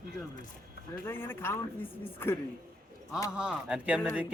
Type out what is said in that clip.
ঠিক আছে। এখানে খামো পিস পিস করি। হ্যাঁ হ্যাঁ। আর কেমনে?